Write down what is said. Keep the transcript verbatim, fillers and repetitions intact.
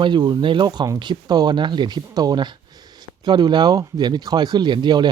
มาอยู่ในโลกของคริปโตนะ เหรียญคริปโตนะ ก็ดูแล้วเหรียญบิตคอยขึ้นเหรียญเดียวเลย